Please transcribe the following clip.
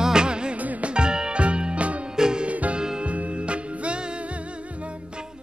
Then I'm gonna.